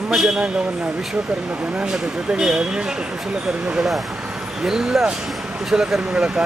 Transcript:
ನಮ್ಮ ಜನಾಂಗವನ್ನು ವಿಶ್ವಕರ್ಮ ಜನಾಂಗದ ಜೊತೆಗೆ 18 ಕುಶಲಕರ್ಮಿಗಳ ಎಲ್ಲ ಕುಶಲಕರ್ಮಿಗಳ.